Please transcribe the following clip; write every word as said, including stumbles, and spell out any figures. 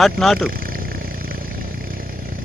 నాటు నాటు.